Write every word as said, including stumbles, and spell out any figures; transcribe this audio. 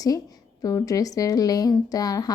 তো ড্রেসের লেন্থটা।